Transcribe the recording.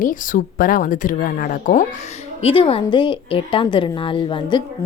சூப்பராக வந்து திருவிழா நடக்கும். இது வந்து 8ஆம் திருநாள் வந்து.